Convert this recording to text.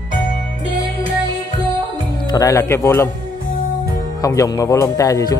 Còn đây là cái volume, không dùng volume te gì chúng.